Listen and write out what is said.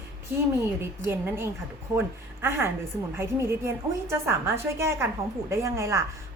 ที่มีฤทธิ์เย็นนั่นเองค่ะทุกคน อาหารหรือสมุนไพรที่มีฤทธิ์เย็นอุ้ยจะสามารถช่วยแก้อาการท้องผูกได้ยังไงล่ะ